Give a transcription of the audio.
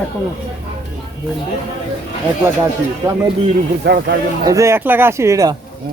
1,80,000। তো আমরা দুইয়ের উপর ছাড়া ছাড়বেন না। এই যে 1,80,000 এটা।